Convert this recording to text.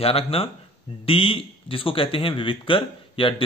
ध्यान रखना, डी जिसको कहते हैं विविध कर या।